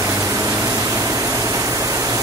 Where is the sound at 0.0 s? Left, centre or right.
Right.